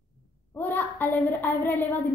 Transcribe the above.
Ora avrei levato il